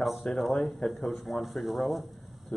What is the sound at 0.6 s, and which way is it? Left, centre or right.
Speech, centre.